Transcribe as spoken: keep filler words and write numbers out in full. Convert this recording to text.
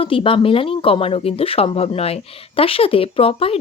বা মেলানিন কমানো কিন্তু সম্ভব নয়। তার সাথে প্রপার।